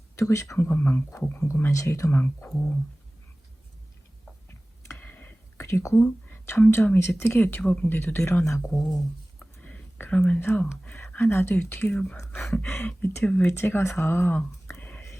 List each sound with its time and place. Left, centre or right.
0.2 s speech: centre
4.4 s speech: centre